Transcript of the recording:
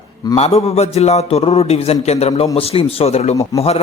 మహబూబాబాద్ జిల్లా తొర్రూరు డివిజన్ కేంద్రంలో ముస్లిం సోదరులు మొహర్రం.